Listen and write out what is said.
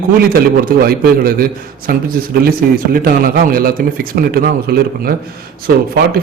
கூலி தள்ளி போகிறதுக்கு வாய்ப்பே கிடையாது. Sun pictures release சொல்லிட்டாங்கனாக்கா அவங்க எல்லாத்தையுமே ஃபிக்ஸ் பண்ணிட்டு தான் அவங்க சொல்லியிருப்பாங்க. ஸோ 40.